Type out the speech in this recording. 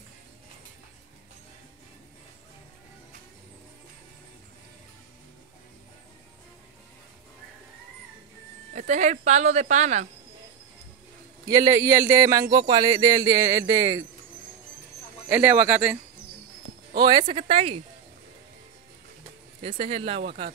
Este es el palo de pana. ¿Y el de mango cuál es? El de aguacate. Oh, ese que está ahí. Ese es el aguacate.